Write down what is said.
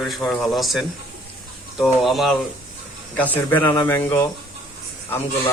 সবাই ভালো আছেন। তো আমার গাছের ব্যানানা ম্যাঙ্গো আমগুলা।